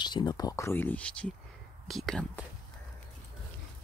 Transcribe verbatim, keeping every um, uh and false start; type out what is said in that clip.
No pokrój liści. Gigant.